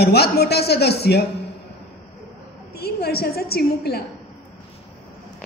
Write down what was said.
सर्वात मोठा सदस्य 3 वर्षाचा चिमुकला.